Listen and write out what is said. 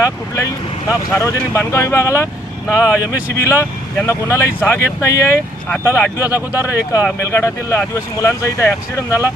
कुठल्याही ना सार्वजनिक बांधकाम विभागाला ना MSCBला यांना कोणालाही जाग येत नाही आहे. आता 8 दिवस अगोदर एक मेलघाटातील आदिवासी मुलांचा इथे ॲक्सिडेंट झाला.